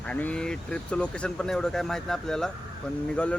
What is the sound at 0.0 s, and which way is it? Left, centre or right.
Speech, centre.